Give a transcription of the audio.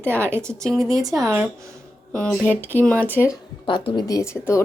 আর এঁচোড় চিংড়ি দিয়েছে, আর ভেটকি মাছের পাতুরি দিয়েছে। তো।